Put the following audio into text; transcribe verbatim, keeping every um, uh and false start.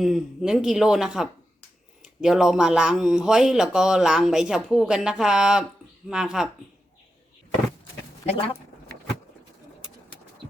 หนึ่งกิโลนะครับ เดี๋ยวเรามาล้างหอยแล้วก็ล้างใบชะพูกันนะครับ มาครับ